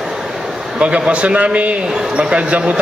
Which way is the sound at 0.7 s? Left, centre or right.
Right.